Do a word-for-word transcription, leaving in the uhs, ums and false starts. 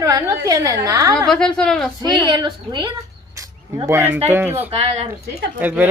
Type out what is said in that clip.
Pero él no tiene nada. No, pues él solo los cuida. Sí, él los cuida. No, bueno, pero está equivocada la Rosita. Porque...